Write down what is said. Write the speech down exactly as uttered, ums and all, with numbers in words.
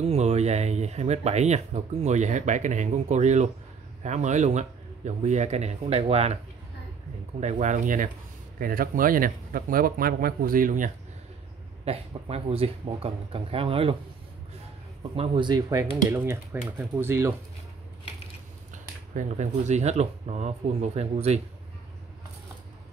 Cứng mười dài hai mét bảy nha, độ cứng mười dài hai mét bảy, cái này hàng của Korea luôn, khá mới luôn á. Dòng bia cây này hàng cũng Daiwa nè, hàng cũng Daiwa luôn nha nè. Cây này rất mới nha nè, rất mới, bắt máy bắt máy Fuji luôn nha. Đây, bắt máy Fuji, bộ cần cần khá mới luôn. Bắt máy Fuji, khoen cũng vậy luôn nha, khoen là khoen Fuji luôn, khoen là khoen Fuji hết luôn, nó full bộ khoen Fuji.